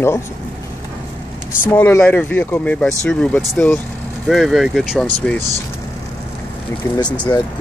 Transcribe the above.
Smaller, lighter vehicle made by Subaru, but still very, very good trunk space. You can listen to that.